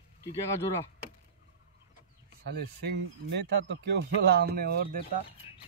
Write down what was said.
टीके का जोड़ा। साले सिंह नहीं था तो क्यों बोला हमने और देता।